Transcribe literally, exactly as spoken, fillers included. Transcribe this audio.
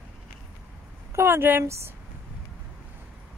Come on, James.